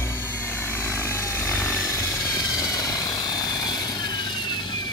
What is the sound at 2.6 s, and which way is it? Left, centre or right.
Vehicle, left.